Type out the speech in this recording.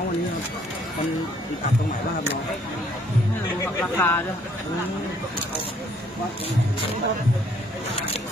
วันนี้ครับมันติดขัดตรงไหนบ้างครับน้อง ไม่รู้ครับราคาด้วย